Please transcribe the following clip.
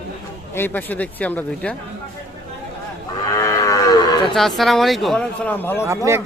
এই পাশে দেখছি আমরা দুইটা। চাচা, আসসালামু আলাইকুম। আপনি।